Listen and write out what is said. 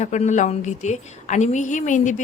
माझ्याकडनं लावून घेते आणि मी ही मेहंदी.